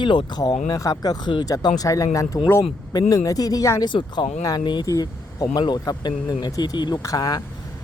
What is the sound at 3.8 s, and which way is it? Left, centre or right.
Speech, left.